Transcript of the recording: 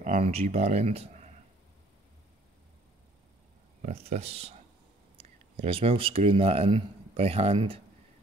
RMG bar end with this. You're as well screwing that in by hand.